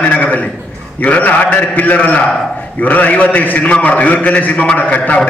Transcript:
ಗಾಂಧಿನಗರದಲ್ಲಿ. ಇವರೆಲ್ಲ ordinary pillar ಅಲ್ಲ, ಇವರೆಲ್ಲ 55 ಸಿನಿಮಾ ಮಾಡಿದ್ರು. ಇವ್ರ ಕೈಲೇ ಸಿನಿಮಾ ಮಾಡೋದು ಕಷ್ಟ.